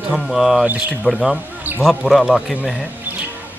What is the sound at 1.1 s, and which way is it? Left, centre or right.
Speech, centre.